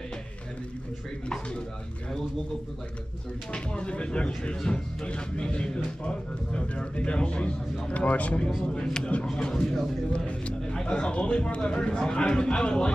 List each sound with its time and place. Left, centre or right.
3.5 s a man's voice: left
8.8 s a man's voice: centre
10.1 s a man's voice: left